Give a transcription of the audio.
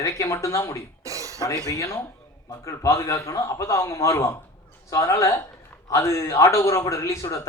விதைக்க மட்டும்தான் முடியும். மழை பெய்யணும், மக்கள் பாதுகாக்கணும், அப்போ தான் அவங்க மாறுவாங்க. ஸோ அதனால் அது ஆட்டோகிராஃபோட ரிலீஸோட.